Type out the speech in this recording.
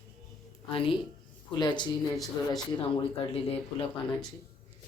आणि फुलाची नॅचरल अशी रांगोळी काढलेली आहे फुलापानाची.